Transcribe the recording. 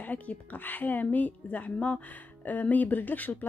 تاعك يبقى حامي، زعما ما يبردلكش.